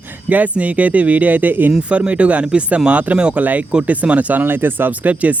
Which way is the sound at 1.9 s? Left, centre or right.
Right.